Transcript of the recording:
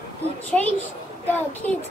He chased the kids.